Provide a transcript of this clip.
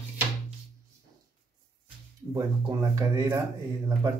Bueno, con la cadera, la parte